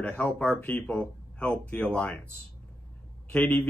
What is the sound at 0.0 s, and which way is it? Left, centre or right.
Speech, left.